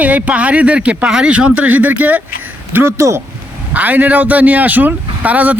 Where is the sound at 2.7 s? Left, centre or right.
Right.